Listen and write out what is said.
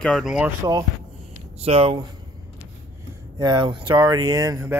Yard in Warsaw. So yeah, it's already in.